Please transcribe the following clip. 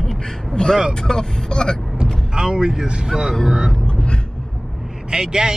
Bro. What the fuck? I'm weak as fuck, bro. Hey, gang.